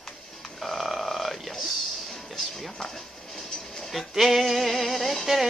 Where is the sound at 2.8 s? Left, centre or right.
Centre.